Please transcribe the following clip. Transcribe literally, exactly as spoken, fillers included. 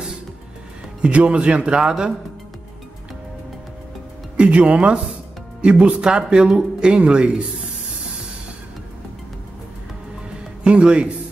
Idiomas de entrada, idiomas e buscar pelo inglês. Inglês.